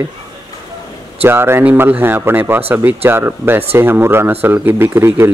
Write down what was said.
चार एनिमल हैं अपने पास अभी, चार भैंसे हैं मुर्रा नस्ल की बिक्री के।